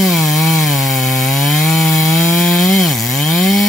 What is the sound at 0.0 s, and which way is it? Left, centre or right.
Chainsaw, centre.